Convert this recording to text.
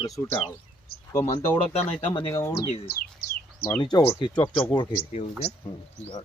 છૂટા આવે. તો મને તો ઓળખતા નહીં, તમને ઓળખી છે. મને ચો ઓળખી, ચોક ચોક ઓળખી. એવું છે. હમ.